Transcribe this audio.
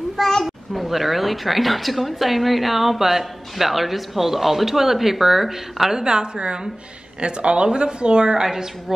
I'm literally trying not to go insane right now, but Valor just pulled all the toilet paper out of the bathroom and it's all over the floor. I just